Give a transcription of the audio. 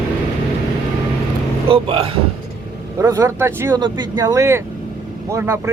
Опа. Розгортачі воно підняли. Можна.